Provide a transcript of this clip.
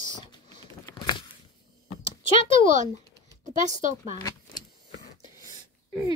Chapter 1. The Best Dog Man.